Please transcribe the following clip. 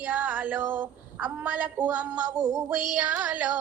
ఉయ్యాలో, అమ్మలకు అమ్మవు ఉయ్యాలో.